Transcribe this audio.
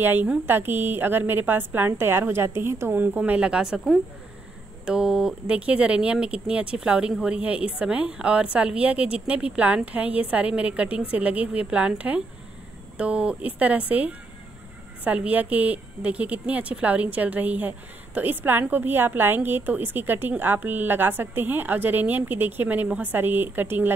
आई हूँ ताकि अगर मेरे पास प्लांट तैयार हो जाते हैं तो उनको मैं लगा सकूँ। तो देखिए जेरेनियम में कितनी अच्छी फ्लावरिंग हो रही है इस समय। और साल्विया के जितने भी प्लांट हैं ये सारे मेरे कटिंग से लगे हुए प्लांट हैं। तो इस तरह से साल्विया के देखिए कितनी अच्छी फ्लावरिंग चल रही है। तो इस प्लांट को भी आप लाएंगे तो इसकी कटिंग आप लगा सकते हैं। और जेरेनियम की देखिए मैंने बहुत सारी कटिंग।